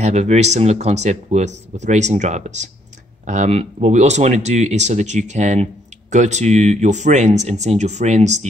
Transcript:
Have a very similar concept with racing drivers. What we also want to do is so that you can go to your friends and send your friends.